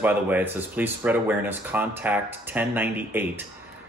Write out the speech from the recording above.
By the way, it says, please spread awareness, contact 1098.